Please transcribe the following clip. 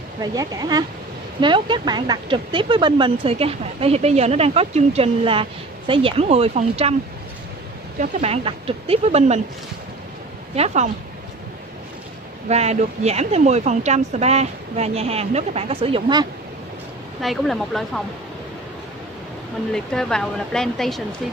Và giá cả ha. Nếu các bạn đặt trực tiếp với bên mình thì các bạn bây giờ nó đang có chương trình là sẽ giảm 10% cho các bạn đặt trực tiếp với bên mình giá phòng, và được giảm thêm 10% spa và nhà hàng nếu các bạn có sử dụng ha. Đây cũng là một loại phòng mình liệt kê vào là Plantation Sea.